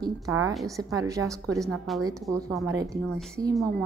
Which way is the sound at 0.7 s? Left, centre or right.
Centre.